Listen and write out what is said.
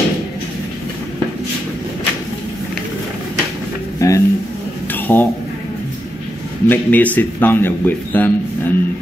And talk, make me sit down with them and.